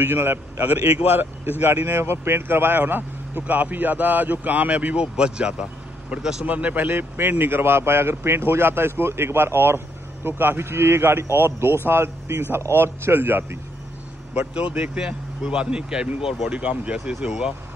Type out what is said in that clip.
Original है। अगर एक बार इस गाड़ी ने पेंट करवाया हो ना तो काफ़ी ज़्यादा जो काम है अभी वो बच जाता, बट कस्टमर ने पहले पेंट नहीं करवा पाया। अगर पेंट हो जाता इसको एक बार और तो काफ़ी चीज़ें ये गाड़ी और 2 साल 3 साल और चल जाती। बट चलो देखते हैं, कोई बात नहीं, कैबिन को और बॉडी काम जैसे जैसे होगा।